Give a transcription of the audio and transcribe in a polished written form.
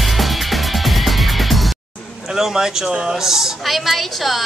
Hello, Maichos! Hi, Maichos!